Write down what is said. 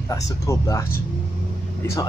That's the pub, that. It's not.